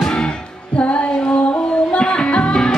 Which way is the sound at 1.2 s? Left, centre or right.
Left.